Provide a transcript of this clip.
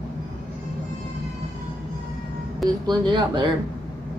Just blend it out better.